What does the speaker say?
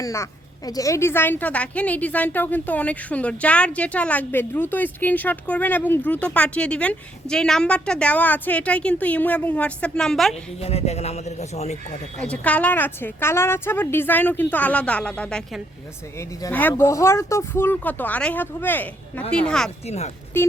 না। এই যে এই ডিজাইনটা দেখেন, এই ডিজাইনটাও কিন্তু অনেক সুন্দর। যার যেটা লাগবে দ্রুত স্ক্রিনশট করবেন এবং দ্রুত পাঠিয়ে দিবেন। যে নাম্বারটা দেওয়া আছে এটাই কিন্তু ইমো এবং হোয়াটসঅ্যাপ নাম্বার। এই ডিজাইনে দেখেন আমাদের কাছে অনেক কটা। এই যে কালার আছে, কালার আছে, আবার ডিজাইনও কিন্তু আলাদা আলাদা দেখেন। ঠিক আছে, এই ডিজাইন। হ্যাঁ, বহর তো ফুল কত, 2.5 হাত হবে না 3 হাত? 3 হাত। 3।